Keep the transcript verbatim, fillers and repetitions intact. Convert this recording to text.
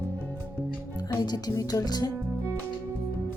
আর এই যে টিভি চলছে।